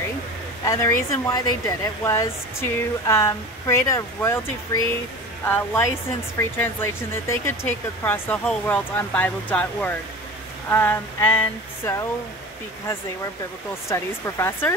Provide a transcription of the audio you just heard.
And the reason why they did it was to create a royalty-free, license-free translation that they could take across the whole world on Bible.org. And so, because they were biblical studies professors,